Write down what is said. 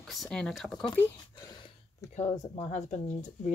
And a cup of coffee, because my husband